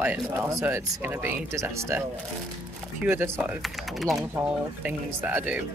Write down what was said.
Flight as well, so it's going to be a disaster. A few other sort of long haul things that I do.